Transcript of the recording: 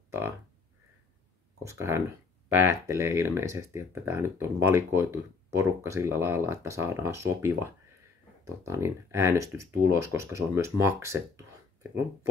Koska hän päättelee ilmeisesti, että tämä nyt on valikoitu porukka sillä lailla, että saadaan sopiva äänestystulos, koska se on myös maksettu. Siellä on.